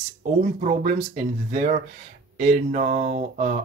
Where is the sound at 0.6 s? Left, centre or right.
Right.